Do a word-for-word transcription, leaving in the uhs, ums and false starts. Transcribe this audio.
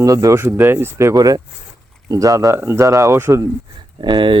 ওষুধ দেয় স্প্রে করে। যারা যারা ওষুধ।